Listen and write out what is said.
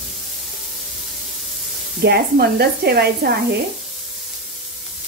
Gas मंदच ठेवायचा आहे.